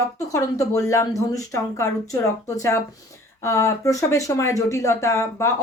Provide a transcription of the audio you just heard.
রক্তক্ষরণ তো বললাম, ধনুষ্টঙ্কার, উচ্চ রক্তচাপ, প্রসবের সময় জটিলতা বা